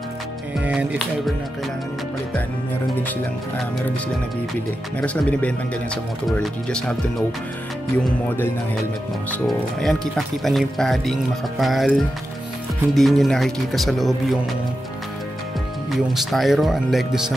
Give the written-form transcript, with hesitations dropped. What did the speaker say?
And if ever na kailangan nyo palitan, meron din silang nabibili. Meron silang binibentang ganyan sa Motoworld. You just have to know yung model ng helmet mo. So, ayan, kitang-kita nyo yung padding, makapal. Hindi nyo nakikita sa loob yung styro, unlike this sa